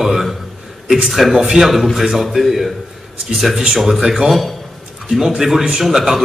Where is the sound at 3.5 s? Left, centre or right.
Centre.